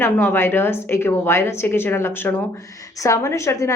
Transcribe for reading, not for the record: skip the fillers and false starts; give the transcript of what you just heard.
નામનો આ વાયરસ એક એવો વાયરસ છે કે જેના લક્ષણો સામાન્ય શરદીના.